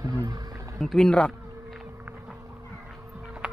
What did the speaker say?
Twin Rock.